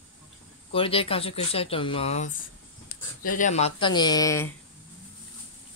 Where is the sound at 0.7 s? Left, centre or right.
Centre.